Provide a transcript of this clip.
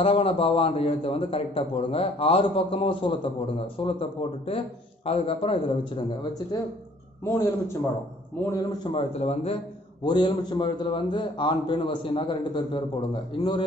சரவண பவான்ற எழுத்தை வந்து கரெக்டாக போடுங்க. 6 பக்கமும் சூலத்தை போடுங்க. சூலத்தை போட்டுட்டு அதுக்கப்புறம் இதில் வச்சுடுங்க. வச்சுட்டு 3 எலுமிச்சம்பழம், 3 எலுமிச்சம்பழத்தில் வந்து ஒரு எலுமிச்சம்பழத்தில் வந்து ஆண் பெண் வசியனாக 2 பேர் பேர் போடுங்க. இன்னொரு